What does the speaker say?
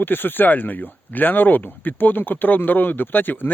Бути соціальною для народу під повним контролем народних депутатів.